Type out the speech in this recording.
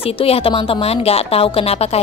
Situ ya teman-teman, gak tahu kenapa.